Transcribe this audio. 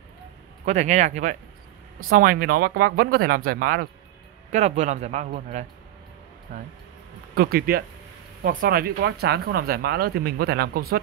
Có thể nghe nhạc như vậy. Song hành với nó các bác vẫn có thể làm giải mã được, kết hợp vừa làm giải mã luôn ở đây. Đấy. Cực kỳ tiện. Hoặc sau này ví dụ các bác chán không làm giải mã nữa thì mình có thể làm công suất.